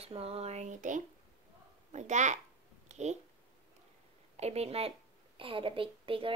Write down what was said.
Small or anything like that. Okay, I made my head a bit bigger.